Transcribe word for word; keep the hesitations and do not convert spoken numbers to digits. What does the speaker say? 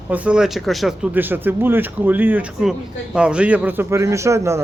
Оселедчика зараз туди ще цибулечку, олієчку. А, вже є, просто перемішати треба.